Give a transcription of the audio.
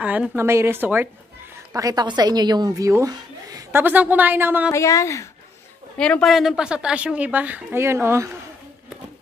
Na may resort. Pakita ko sa inyo yung view. Tapos nang kumain ng mga, ayan. Meron pa nandun pa sa taas yung iba. Ayun, oh.